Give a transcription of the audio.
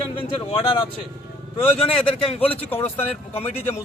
বেঞ্চের অর্ডার আছে। প্রয়োজনে এদেরকে আমি বলেছি কবরস্থানের কমিটি যে।